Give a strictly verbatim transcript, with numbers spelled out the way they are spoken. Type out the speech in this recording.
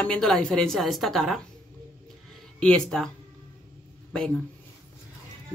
Están viendo la diferencia de esta cara y esta. Vengan.